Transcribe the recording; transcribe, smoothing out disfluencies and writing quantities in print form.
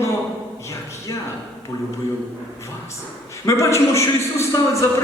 Як я полюбив вас. Ми бачимо, що Ісус ставить за